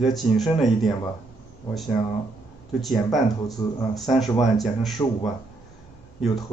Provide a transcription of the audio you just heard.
较谨慎了一点吧，我想就减半投资啊，30万减成15万，又投。